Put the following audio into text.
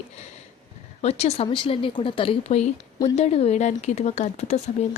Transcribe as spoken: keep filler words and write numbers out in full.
వచ్చే సమస్యలన్నీ కూడా తొలగిపోయి ముందడుగు వేయడానికి ఇది ఒక అద్భుత సమయంగా.